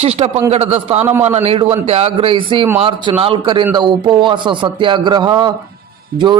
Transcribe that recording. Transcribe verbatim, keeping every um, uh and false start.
ಪರಿಶಿಷ್ಟ ಪಂಗಡದ ಸ್ಥಾನಮಾನ ನೀಡುವಂತೆ ಆಗ್ರಹಿಸಿ ಮಾರ್ಚ್ ನಾಲ್ಕರಿಂದ ಉಪವಾಸ ಸತ್ಯಾಗ್ರಹ. ಜೋ.